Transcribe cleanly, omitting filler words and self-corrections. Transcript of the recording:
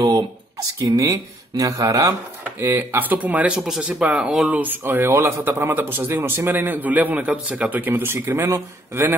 Σκηνή, μια χαρά. Αυτό που μου αρέσει, όπως σας είπα, όλα αυτά τα πράγματα που σας δείχνω σήμερα είναι δουλεύουν 100% και με το συγκεκριμένο δεν